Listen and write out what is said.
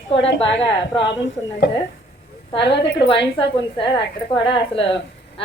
కూడా బాగా ప్రాబ్లమ్స్ ఉన్నాయి సార్. తర్వాత ఇక్కడ వైన్ షాప్ ఉంది సార్. అక్కడ కూడా అసలు.